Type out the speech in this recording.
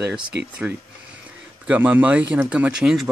There, Skate 3. I've got my mic and I've got my change.